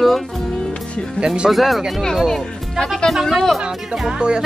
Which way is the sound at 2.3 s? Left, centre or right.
Centre.